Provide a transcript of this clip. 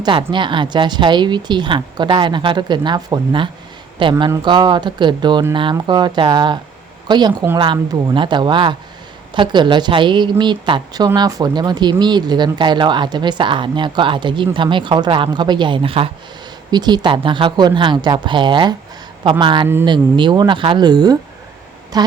จัดเนี่ยอาจจะใช้วิธีหักก็ได้นะคะ ถ้าเกิดหน้าฝนนะ แต่มันก็ถ้าเกิดโดนน้ำ ก็ยังคงลามอยู่นะ แต่ว่า ถ้าเกิดเราใช้มีดตัดช่วงหน้าฝนเนี่ยบางทีมีดหรือกรรไกรเราอาจจะไม่สะอาดเนี่ยก็อาจจะยิ่งทำให้เขาลามเข้าไปใหญ่นะคะ วิธีตัดนะคะ ควรห่างจากแผลประมาณ 1 นิ้วนะคะ หรือ